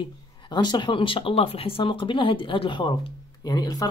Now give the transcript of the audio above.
غنشرحوا ان شاء الله في الحصة المقبلة هاد الحروف، يعني الفرق.